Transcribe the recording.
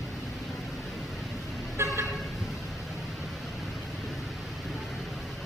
(no speech)